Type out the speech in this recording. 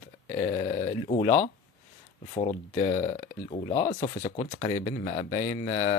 الأولى. الفروض الأولى سوف تكون تقريبا ما بين.